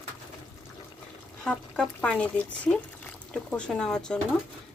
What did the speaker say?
Half cup পানি দিচ্ছি একটু কষে নেওয়ার জন্য।